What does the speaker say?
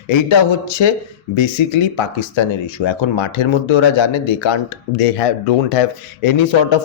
এইটা হচ্ছে বেসিক্যালি পাকিস্তানের ইস্যু। এখন মাঠের মধ্যে ওরা জানে they don't have any sort of.